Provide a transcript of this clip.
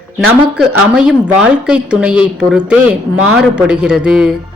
நமக்கு அமையும் வாழ்க்கை துணையை பொறுத்தே மாறுபடுகிறது.